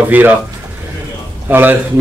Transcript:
Víra. Ale.